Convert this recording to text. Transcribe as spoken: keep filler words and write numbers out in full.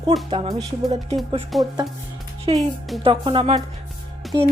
করতাম, আমি শিবরাত্রি উপোস করতাম। সেই তখন আমার তিন।